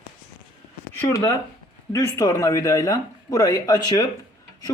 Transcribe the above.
Şurada düz tornavidayla burayı açıp şu